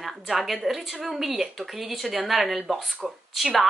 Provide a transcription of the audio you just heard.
Jughead riceve un biglietto che gli dice di andare nel bosco. Ci va.